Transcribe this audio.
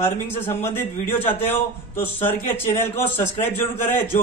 Farming से संबंधित video चाहते हो तो सर के चैनल को सब्सक्राइब जरूर करें जो।